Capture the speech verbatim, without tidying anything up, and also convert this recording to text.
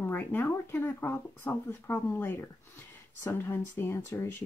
Right now, or can I prob- solve this problem later? Sometimes the answer is you